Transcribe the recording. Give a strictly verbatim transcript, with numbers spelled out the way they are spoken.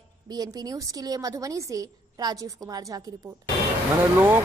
BNP news के लिए मधुबनी से राजीव कुमार झा की रिपोर्ट। मैंने लोगों।